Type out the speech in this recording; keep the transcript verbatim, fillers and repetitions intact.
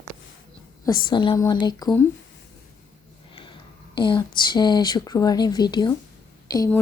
আসসালামু আলাইকুম। এ হচ্ছে শুক্রবারের ভিডিও। এই।